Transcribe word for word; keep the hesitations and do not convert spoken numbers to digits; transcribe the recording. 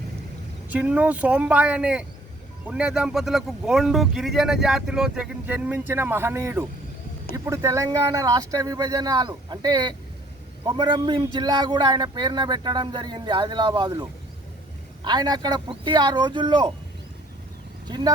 చిన్ను సోంబాయ్ అనే పుణ్య దంపతులకు గోండు గిరిజన జాతిలో జగ- జన్మించిన మహనీయుడు. ఇప్పుడు తెలంగాణ రాష్ట్ర విభజనాలు అంటే కొమరంభీం జిల్లా కూడా ఆయన పేరున పెట్టడం జరిగింది ఆదిలాబాదులో. ఆయన అక్కడ పుట్టి ఆ రోజుల్లో చిన్న.